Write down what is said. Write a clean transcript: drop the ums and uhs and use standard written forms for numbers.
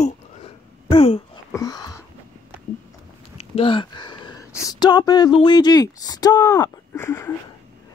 Stop it, Luigi! Stop!